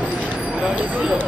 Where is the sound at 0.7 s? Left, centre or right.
Right.